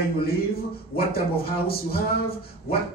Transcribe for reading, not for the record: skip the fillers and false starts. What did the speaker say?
You live, what type of house you have, what.